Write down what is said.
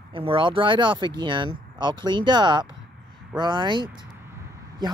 And we're all dried off again, all cleaned up, right?